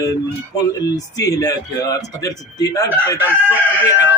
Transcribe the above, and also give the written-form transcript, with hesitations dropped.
الاستهلاك تقدر تدي 1000 بيضة للسوق تبيعها.